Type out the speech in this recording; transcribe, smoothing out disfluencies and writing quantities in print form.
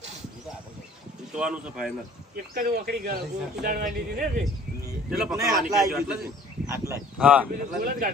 જીતવાનું છે ફાઇનલ. એક જ ઓકડી કુદાડવાની લીધી ને ભાઈ. કેટલા પકડવાની કહેજો, આટલા છે? આટલા. હા. પેલી ગોળ જ.